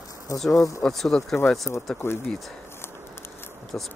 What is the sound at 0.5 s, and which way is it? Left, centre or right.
Speech, left.